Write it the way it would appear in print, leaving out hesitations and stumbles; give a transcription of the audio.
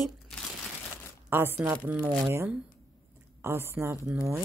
Основное.